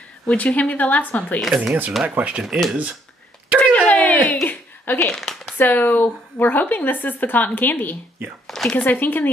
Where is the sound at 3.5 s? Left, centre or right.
Left.